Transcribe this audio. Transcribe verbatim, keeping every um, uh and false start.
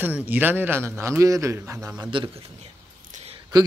이란에라는 나누애를 하나 만들었거든요. 거기.